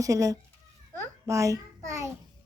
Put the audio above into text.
சொல்லு. பாய். பாய்.